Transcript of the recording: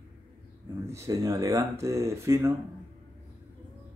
Un diseño elegante, fino.